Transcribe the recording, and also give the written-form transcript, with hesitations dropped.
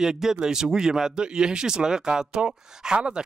Geed la isugu yimaado iyo heshiis laga qaato xaaladda.